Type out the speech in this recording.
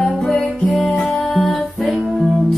Wicked thing.